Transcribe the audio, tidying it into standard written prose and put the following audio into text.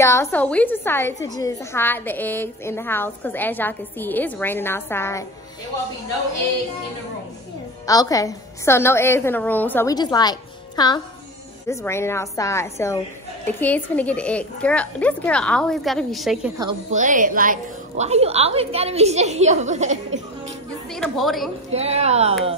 Y'all, so we decided to just hide the eggs in the house because as y'all can see, it's raining outside. There won't be no eggs in the room. Okay, so no eggs in the room. So we just like, huh? It's raining outside, so the kids finna get the egg. Girl, this girl always gotta be shaking her butt. Like, why you always gotta be shaking your butt? You see the body? Girl.